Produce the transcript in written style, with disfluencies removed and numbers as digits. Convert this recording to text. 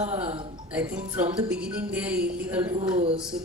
I think from the beginning day ಇಲ್ಲಿವರೆಗೂ.